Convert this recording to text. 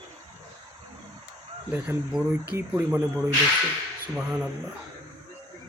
দেখেন বড়ই কি পরিমাণে বড়ই দেখছে, সুবহানাল্লাহ।